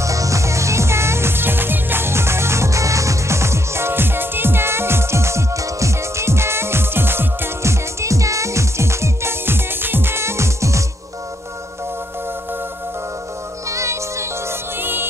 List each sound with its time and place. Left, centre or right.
0.0 s music: right
13.7 s music: right
14.8 s music: right